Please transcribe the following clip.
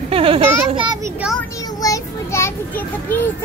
That's why we don't need to wait for Dad to get the pizza.